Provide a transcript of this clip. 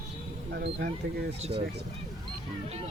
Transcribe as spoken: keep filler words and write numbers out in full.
আর ওখান থেকে এসেছি। আচ্ছা।